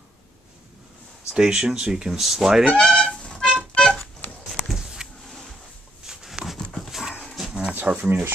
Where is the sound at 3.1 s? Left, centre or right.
Centre.